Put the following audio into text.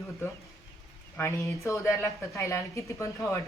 होतं आणि चवदार लागतं खायला आणि किती पण खाऊ वाटत.